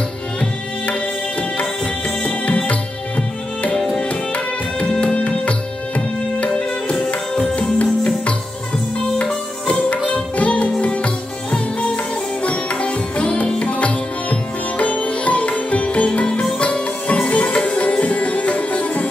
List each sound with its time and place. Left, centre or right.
1.6 s music: left
4.1 s music: left
9.7 s music: left